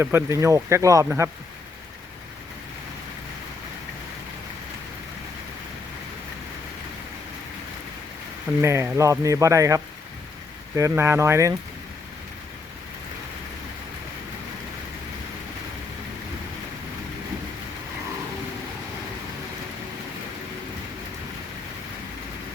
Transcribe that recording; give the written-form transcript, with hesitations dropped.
เพิ่นจะโยกจักรอบนะครับ มันแน่รอบนี้บ่ได้ครับ เดินหน้าหน่อยนึง